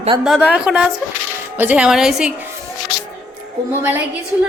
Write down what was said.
দাদা এখন আসবে। বলছে হ্যাঁ, মানে ওই সেই কুম্ভ মেলায় গিয়েছিল।